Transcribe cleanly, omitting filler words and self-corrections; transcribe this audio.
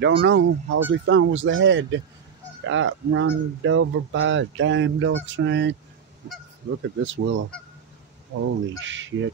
Don't know. All we found was the head. Got run over by a damned old train. Look at this willow. Holy shit.